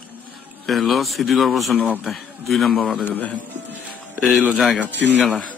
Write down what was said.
হলো সিটি কর্পোরেশনের আওতায় 2 নম্বর ওয়ার্ডে। দেখেন এই হলো জায়গা, তিন গালা।